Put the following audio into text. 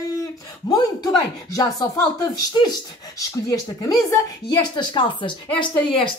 Muito bem, já só falta vestir-te. Escolhi esta camisa e estas calças, esta e esta.